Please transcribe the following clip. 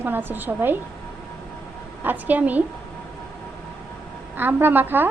কেমন আছেন সবাই? আজকে আমি আমড়া মাখা।